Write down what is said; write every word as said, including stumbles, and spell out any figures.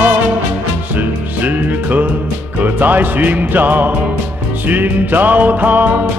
时时刻刻在寻找，寻找他。